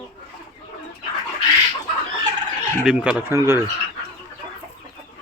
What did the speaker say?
ডিম কালেকশন করে।